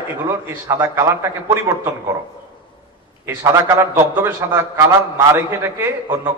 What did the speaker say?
এগুলোর এই সাদা কালারটাকে পরিবর্তন করো। এই সাদা কালার, দবদবে সাদা কালার না রেখে এটাকে অন্য।